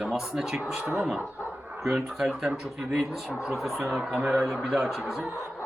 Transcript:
Aslında çekmiştim ama görüntü kalitem çok iyi değildi. Şimdi profesyonel kamerayla bir daha çekeceğim.